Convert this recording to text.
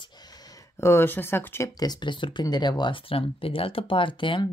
Și o să accepte spre surprinderea voastră. Pe de altă parte,